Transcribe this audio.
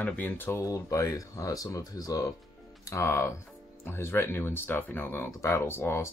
Kind of being told by some of his retinue and stuff, you know, the battle's lost.